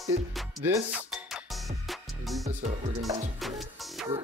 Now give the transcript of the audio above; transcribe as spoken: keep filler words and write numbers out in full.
It, this, we leave this out, we're gonna use it for, we're,